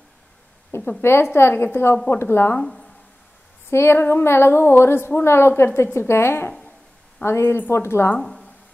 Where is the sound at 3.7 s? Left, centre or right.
Left.